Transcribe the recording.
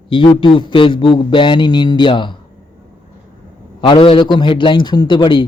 YouTube, Facebook ban in India. আরও এরকম headline শুনতে পারি।